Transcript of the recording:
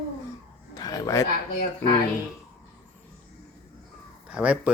ถ่ายไว้ ก็ยังถ่าย ถ่ายไว้เปิด